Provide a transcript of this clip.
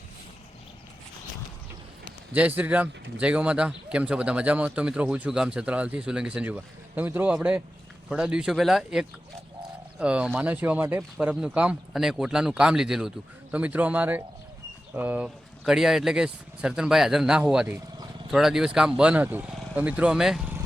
જય શ્રી રામ, જય ગૌ માતા. કેમ છો બધા, મજામાં? તો મિત્રો, હું છું ગામ છત્રાલથી સોલંકી સંજુબા. તો મિત્રો, આપણે થોડા દિવસો પહેલાં એક માનવ સેવા માટે પરબનું કામ અને કોટલાનું કામ લીધેલું હતું. તો મિત્રો, અમારે કડિયા એટલે કે સરતનભાઈ હાજર ના હોવાથી થોડા દિવસ કામ બંધ હતું. તો મિત્રો, અમે